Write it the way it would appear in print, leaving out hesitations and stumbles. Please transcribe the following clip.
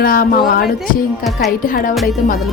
మా వాడు వచ్చి ఇంకా కైట్ హడావుడైతే మొదలు.